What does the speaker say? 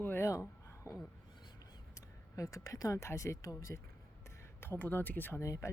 거예요. 그 패턴 다시 또 이제 더 무너지기 전에 빨리.